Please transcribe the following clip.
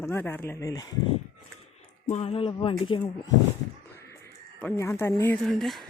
നടന്നു വരാറില്ലല്ലോ അല്ലേ? മാളുള്ളപ്പോൾ വണ്ടിക്ക് അങ്ങ് പോകും. അപ്പം ഞാൻ തന്നെ ആയതുകൊണ്ട്.